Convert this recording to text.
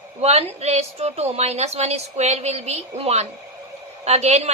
1 raised to 2 minus 1 square will be 1. Again.